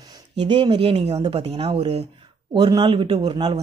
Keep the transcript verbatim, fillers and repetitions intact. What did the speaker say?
இதே மாதிரியே நீங்கள் வந்து பார்த்தீங்கன்னா ஒரு ஒரு நாள் விட்டு ஒரு நாள்.